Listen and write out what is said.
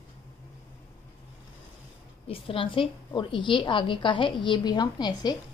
इस तरह से। और ये आगे का है, ये भी हम ऐसे।